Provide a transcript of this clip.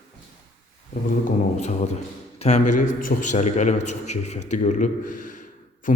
Və burada qonaq otağıdır. Təmiri çox səliqəli və çox keyfiyyətli görülüb.